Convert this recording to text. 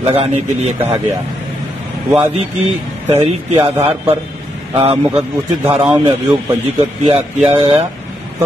लगाने के लिए कहा गया। वादी की तहरीर के आधार पर उचित धाराओं में अभियोग पंजीकृत किया गया।